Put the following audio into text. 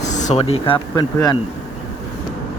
สวัสดีครับเพื่อนๆ